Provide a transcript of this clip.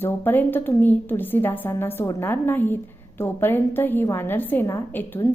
जोपर्यंत तुम्ही तुलसीदासांना सोडणार नाहीत तोपर्यंत ही वानरसेना येथून.